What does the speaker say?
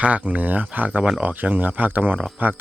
ภาคเหนือ ภาคตะวันออกเฉียงเหนือ ภาคตะวันออกภาค